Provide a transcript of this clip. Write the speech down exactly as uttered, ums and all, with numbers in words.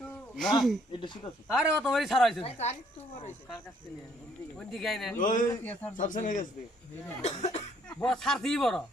না, এটা ঠিক আছে। আরে অত বাড়ি ছাড়া হয়েছে। কোন দিকে আইনে? ওই সাবসান হয়ে গেছে। বড় ছাড়তেই বড়।